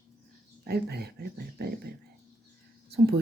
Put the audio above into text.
빨리빨리 빨리빨리 빨리빨리. 손 보여.